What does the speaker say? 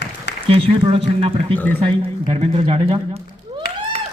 Keshavi પ્રોડક્શનના Pratik Desai, Dharmendra Jadeja.